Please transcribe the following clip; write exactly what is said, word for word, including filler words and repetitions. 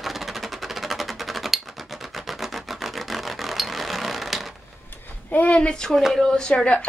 And it's Tornado Lacerda.